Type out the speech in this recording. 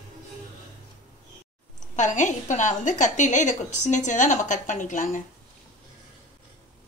பாருங்க, இப்போ நான் வந்து கத்தியில் இதை சின்ன சின்னதாக நம்ம கட் பண்ணிக்கலாங்க.